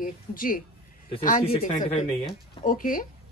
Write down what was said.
जी। जैसे इसकी 695 नहीं है। ओके।